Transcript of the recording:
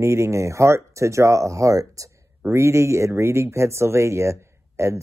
Needing a heart to draw a heart, Reading in Reading, Pennsylvania, and